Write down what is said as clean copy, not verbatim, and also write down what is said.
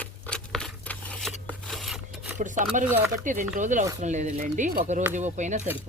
ఇప్పుడు సమ్మర్ కాబట్టి 2 రోజులు అవసరం లేదులేండి, ఒక రోజు ఇవ్వకపోయినా సరిపోతుంది.